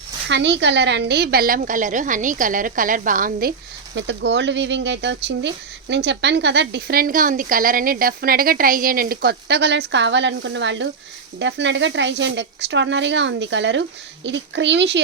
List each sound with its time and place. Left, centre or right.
0.3 s a woman's voice: right
3.9 s a woman's voice: right